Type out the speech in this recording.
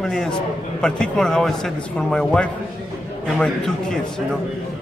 In particular, how I said, is for my wife and my two kids, you know.